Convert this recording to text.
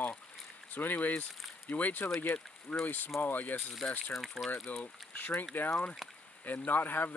So anyways, you wait till they get really small, I guess is the best term for it. They'll shrink down and not have